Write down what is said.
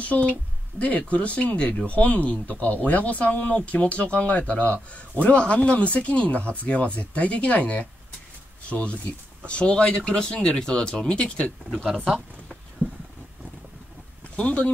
症で苦しんでいる本人とか親御さんの気持ちを考えたら、俺はあんな無責任な発言は絶対できないね。正直。障害で苦しんでる人たちを見てきてるからさ。本当に。